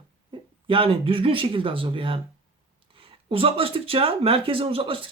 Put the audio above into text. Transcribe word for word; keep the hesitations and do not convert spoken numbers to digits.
Yani düzgün şekilde azalıyor hem. Uzaklaştıkça, merkezden uzaklaştıkça.